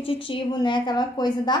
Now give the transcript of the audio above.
Repetitivo, né? Aquela coisa da